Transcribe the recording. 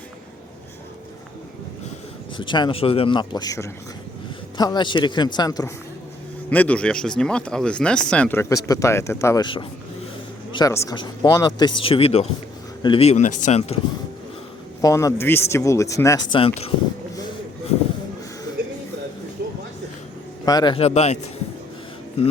Звичайно, що йдемо на площу ринок. Та ввечері, крім центру, не дуже є що знімати, але з не з центру, як ви спитаєте, та ви що. Ще раз кажу, понад 1000 відео Львів не з центру. Понад 200 вулиць не з центру. Переглядайте.